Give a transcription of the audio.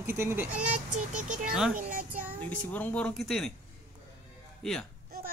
Kita ini, Dek. Hah? Lagi di Siborong-borong kita ini. Iya.